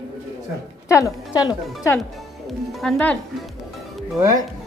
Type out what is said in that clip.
चलो चलो चलो अंदर।